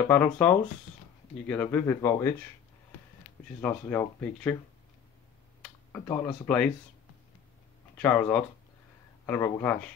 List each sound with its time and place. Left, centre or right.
0.0 s speech: centre
3.6 s speech: centre
5.6 s speech: centre
8.0 s speech: centre